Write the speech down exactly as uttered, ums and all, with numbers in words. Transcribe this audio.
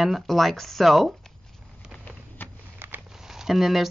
Like so. And then there's